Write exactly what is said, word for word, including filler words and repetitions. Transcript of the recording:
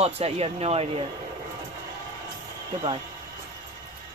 Upset, you have no idea. Goodbye.